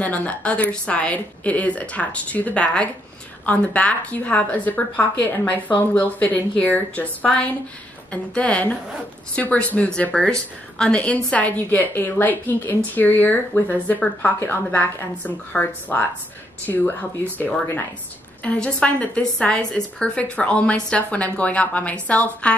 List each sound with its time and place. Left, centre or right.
0.0 s a woman's voice: left